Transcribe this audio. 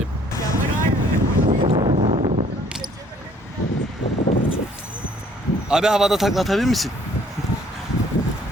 Abi havada takla atabilir misin?